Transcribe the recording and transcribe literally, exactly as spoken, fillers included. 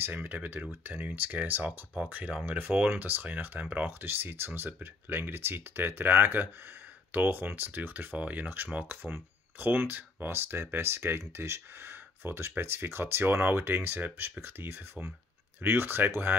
Haben wir bei der U T neunzig G Akkupack in einer anderen Form. Das kann je nachdem praktisch sein, um es über längere Zeit zu tragen. Da kommt es natürlich darauf an, je nach Geschmack vom Kunden, was der besser geeignet ist. Von der Spezifikation allerdings, respektive vom Leuchtkegel her.